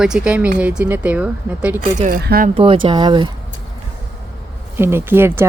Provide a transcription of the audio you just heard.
પછી કઈ મી હેજી નથી આવ્યો ને તડીકો જો હા ભોજ આવે એને ઘેર.